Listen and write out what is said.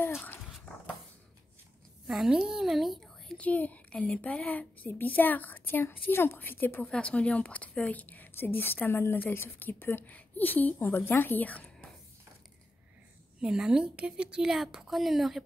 Mamie, mamie, où es-tu? Elle n'est pas là, c'est bizarre. Tiens, si j'en profitais pour faire son lit en portefeuille, se dit mademoiselle Sauve-qui-peut. Hihi, on va bien rire. Mais mamie, que fais-tu là? Pourquoi ne me réponds